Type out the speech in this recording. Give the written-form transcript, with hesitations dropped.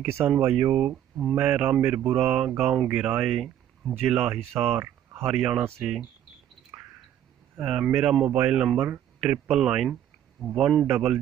किसान भाइयों, मैं रामवीर बुरा, गांव गिराए, जिला हिसार, हरियाणा से। मेरा मोबाइल नंबर 999 1।